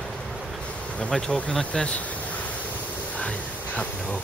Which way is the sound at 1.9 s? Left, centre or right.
Left.